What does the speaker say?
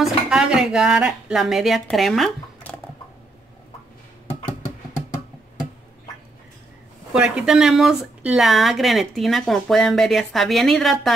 Vamos a agregar la media crema. Por aquí tenemos la grenetina, como pueden ver ya está bien hidratada.